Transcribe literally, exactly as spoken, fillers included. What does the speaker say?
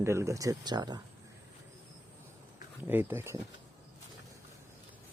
গাছের চারা, এই দেখেন।